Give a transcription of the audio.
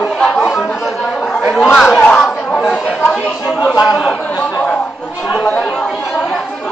Ruma.